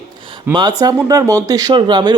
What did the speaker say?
মা চামুন্ডার মন্তেশ্বর গ্রামের।